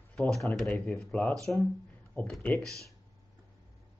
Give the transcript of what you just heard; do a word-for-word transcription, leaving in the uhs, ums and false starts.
Vervolgens kan ik het even weer verplaatsen op de X.